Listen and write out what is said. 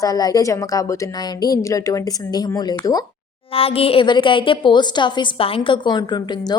అయితే జమ కాబోతున్నాయండి. ఇందులో ఎటువంటి సందేహము లేదు. అలాగే ఎవరికైతే post office bank account ఉంటుందో.